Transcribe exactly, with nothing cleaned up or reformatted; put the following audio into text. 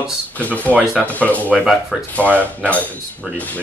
Because before I used to have to pull it all the way back for it to fire. Now it's really, really.